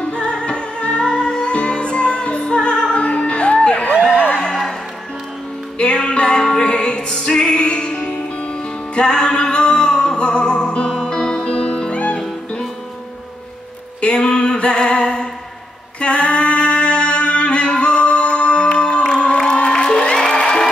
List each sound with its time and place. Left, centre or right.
0.2 s music: left
3.0 s music: left
4.5 s music: centre
5.8 s music: left
14.2 s music: left
16.0 s a sound: left
20.2 s music: centre